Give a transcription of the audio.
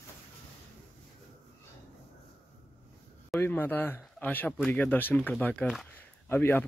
अभी माता आशापुरी के दर्शन करवाकर अभी आप।